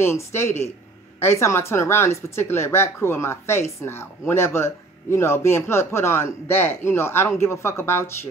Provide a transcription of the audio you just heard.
Being stated, every time I turn around, this particular rap crew in my face now. Whenever, you know, being put on that, you know, I don't give a fuck about you.